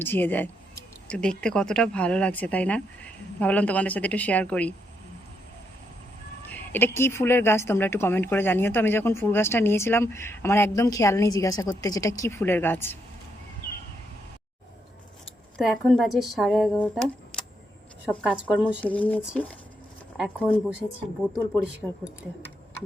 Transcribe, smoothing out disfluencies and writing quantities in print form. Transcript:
বুঝিয়ে যায়। তো দেখতে কতটা ভালো লাগছে, তাই না? ভাবলাম তোমাদের সাথে একটু শেয়ার করি। এটা কি ফুলের গাছ তোমরা একটু কমেন্ট করে জানিও তো। আমি যখন ফুল গাছটা নিয়েছিলাম আমার একদম খেয়াল নেই জিজ্ঞাসা করতে যেটা কি ফুলের গাছ। তো এখন বাজে 11:30, সব কাজকর্ম সেরে নিয়েছি, এখন বসেছি বোতল পরিষ্কার করতে।